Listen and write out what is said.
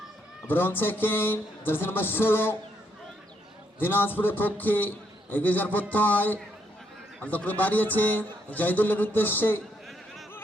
Second, jersey number 16 দিনাজপুরের পক্ষে এগিয়ে যাওয়ার প্রত্যয় আলতো করে বাড়িয়েছে জাহিদুলের উদ্দেশ্যে।